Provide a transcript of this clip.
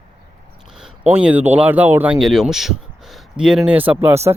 17 dolar da oradan geliyormuş. Diğerini hesaplarsak.